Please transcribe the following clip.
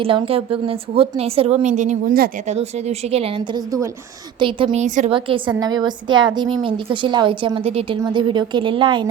लावून काही उपयोग नाही होत नाही, सर्व मेहंदी निघून जाते. आता दुसऱ्या दिवशी गेल्यानंतरच धुवल. तर इथं मी सर्व केसांना व्यवस्थित, याआधी मी मेहंदी कशी लावायची यामध्ये डिटेलमध्ये व्हिडिओ केलेला आहे.